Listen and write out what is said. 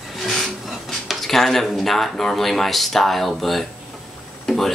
It's kind of not normally my style, but